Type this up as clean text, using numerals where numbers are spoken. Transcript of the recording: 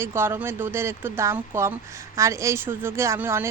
এই গরমে দুধের একটু দাম কম, আর এই সুযোগে আমি অনেক।